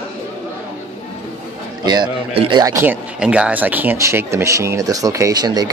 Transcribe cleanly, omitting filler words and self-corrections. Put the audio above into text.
Yeah, I can't, and guys, I can't shake the machine at this location. They've